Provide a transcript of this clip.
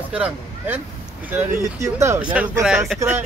Sekarang kan kita ada YouTube tau. Jangan lupa subscribe.